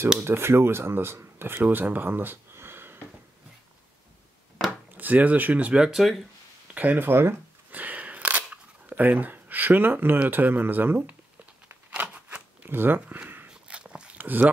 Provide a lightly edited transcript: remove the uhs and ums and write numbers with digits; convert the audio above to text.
So, der Flow ist anders. Der Flow ist einfach anders. Sehr, sehr schönes Werkzeug. Keine Frage. Ein schöner neuer Teil meiner Sammlung. So. So.